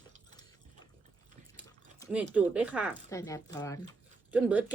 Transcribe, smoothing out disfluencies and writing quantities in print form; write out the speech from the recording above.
นี่จูดด้วยค่ะ ใส่แหนบถอน จนเบิด